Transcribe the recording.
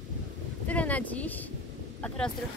Tyle na dziś, a teraz trochę.